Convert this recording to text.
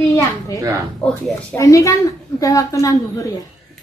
Siang, Dek. Ya. Oh iya, siap. Ini kan udah waktu zuhur ya.